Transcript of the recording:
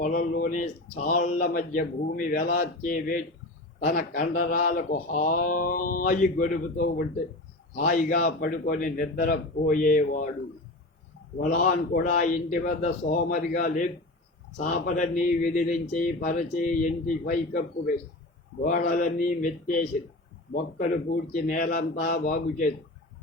పొలంలోనే చాళ్ల మధ్య భూమి వెలార్చే వేడి తన కండరాలకు హాయి గొలుపుతూ ఉంటే హాయిగా పడుకొని నిద్రపోయేవాడు. వలాన్ కూడా ఇంటి వద్ద సోమరిగా లేదు. చాపలన్నీ విదిలించి పరచి ఇంటి పైకప్పు వేసి గోడలన్నీ మెత్తేసి మొక్కలు పూడ్చి నేలంతా బాగుచేసి.